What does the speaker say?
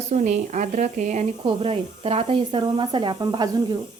लसूण आहे, अद्रक आहे आणि खोबरं आहे. तर आता हे सर्व मसाले आपण भाजून घेऊ.